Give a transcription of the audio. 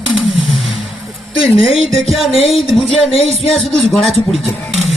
তুই নেই দেখিয়া নেই বুঝিয়া নেই শুয়া শুধু গড়া চুপুড়িছে।